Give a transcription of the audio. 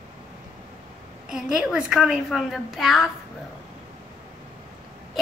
And it was coming from the bathroom.